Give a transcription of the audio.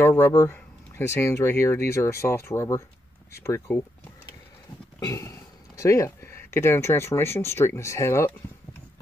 Are rubber. His hands right here, these are a soft rubber. It's pretty cool. So yeah, get down to transformation, straighten his head up.